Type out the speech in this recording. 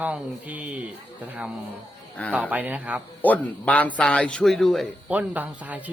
ช่องที่จะทำต่อไปเนี่ยนะครับ อ้นบางทรายช่วยด้วย อ้นบางทราย